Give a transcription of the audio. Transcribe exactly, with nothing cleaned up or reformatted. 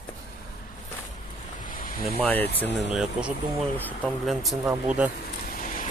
Немає ціни, ну я теж думаю, що там, блін, ціна буде.